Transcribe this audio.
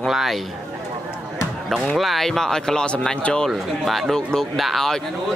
ឡាយដងឡាយមកឲ្យកឡសំណាញ់ចូលបាទឌូកឌូកដាក់ឲ្យ។